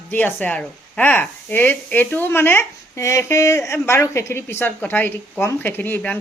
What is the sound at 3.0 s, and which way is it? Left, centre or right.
Speech, left.